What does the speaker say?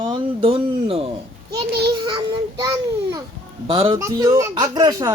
ধন্য। ভারতীয় আগ্রাসন।